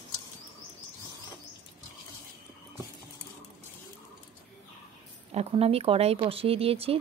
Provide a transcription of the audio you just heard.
এখন আমি কড়াই বসিয়ে দিয়েছি।